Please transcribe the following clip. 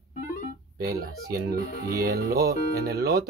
Pelas. Y en el otro.